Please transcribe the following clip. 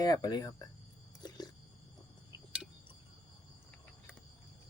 บๆ ไปเลยครับ